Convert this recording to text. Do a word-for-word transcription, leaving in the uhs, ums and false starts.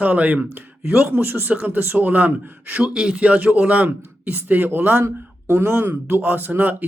Alayım. Yok mu şu sıkıntısı olan, şu ihtiyacı olan, isteği olan, onun duasına.